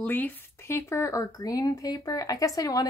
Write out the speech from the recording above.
Leaf paper or green paper. I guess I want